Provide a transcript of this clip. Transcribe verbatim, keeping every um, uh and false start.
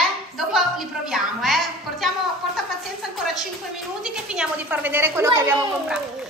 Dopo li proviamo, eh. Portiamo, porta pazienza ancora cinque minuti che finiamo di far vedere quello che abbiamo comprato.